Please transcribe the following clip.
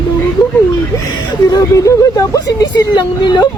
Grabe naman, tapos sinisil lang nila.